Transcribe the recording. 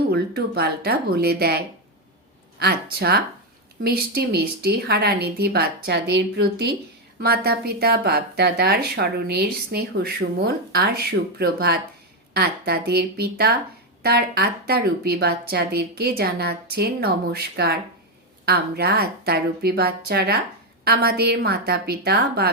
উল্টো পাল্টা বলে দেয়। আচ্ছা, মিষ্টি মিষ্টি হারানিধি বাচ্চাদের প্রতি মাতা পিতা বাপদাদার স্মরণের স্নেহ সুমন আর সুপ্রভাত। আত্মাদের পিতা তার আত্মারূপী বাচ্চাদেরকে জানাচ্ছেন নমস্কার। আমরা আত্মারূপী বাচ্চারা আমাদের মাতা পিতা বা